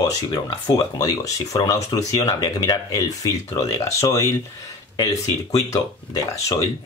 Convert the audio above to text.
O si hubiera una fuga, como digo, si fuera una obstrucción habría que mirar el filtro de gasoil, el circuito de gasoil.